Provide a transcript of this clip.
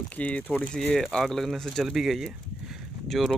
कि थोड़ी सी ये आग लगने से जल भी गई है। जो।